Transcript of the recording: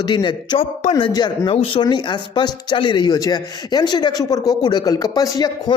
વધીને 54,900ની આસપાસ ચાલી રહ્યો છે. એનસીડેક્સ ઉપર કોકુડકલ કપાસિયા.